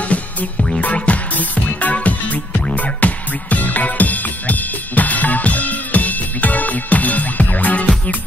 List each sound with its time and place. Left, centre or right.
0.9 s music: left